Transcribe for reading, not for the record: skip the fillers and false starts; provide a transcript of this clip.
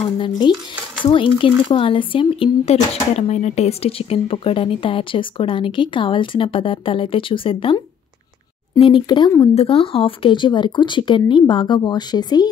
ఉందండి. సో ఇంకెందుకు ఆలస్యం, ఇంత రుచికరమైన టేస్టీ చికెన్ పకోడాని తయారు చేసుకోవడానికి కావాల్సిన పదార్థాలు అయితే చూసేద్దాం. నేను ఇక్కడ ముందుగా హాఫ్ కేజీ వరకు చికెన్ని బాగా వాష్ చేసి